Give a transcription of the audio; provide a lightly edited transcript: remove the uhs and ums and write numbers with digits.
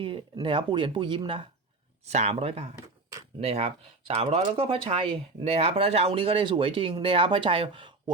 นะครับปู่เหรียญปู่ยิ้มนะ300 บาท นะครับ300แล้วก็พระชัยนะครับพระชัยองค์นี้ก็ได้สวยจริงนะครับพระชัย